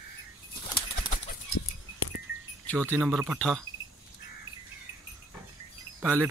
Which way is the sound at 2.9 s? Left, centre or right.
Centre.